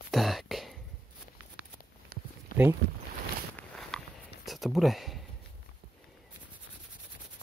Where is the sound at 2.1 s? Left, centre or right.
Right.